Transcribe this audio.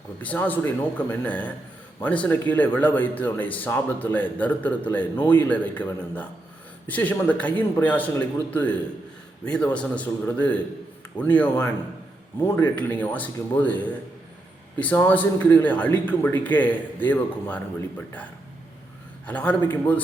அப்போ பிசாசுடைய நோக்கம் என்ன? மனுஷனை கீழே விழ வைத்து அவனை சாபத்தில், தரித்திரத்தில், நோயில் வைக்க வேண்டும் தான். விசேஷம் அந்த கையின் பிரயாசங்களை குறித்து வேதவசனம் சொல்கிறது. 1 யோவான் 3:8 நீங்கள் வாசிக்கும்போது, பிசாசின் கிரிகளை அழிக்கும்படிக்கே தேவகுமாரன் வெளிப்பட்டார். அதில் ஆரம்பிக்கும்போது.